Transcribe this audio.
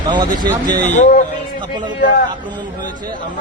বাংলাদেশের যে স্থাপনার উপর আক্রমণ হয়েছে, আমরা।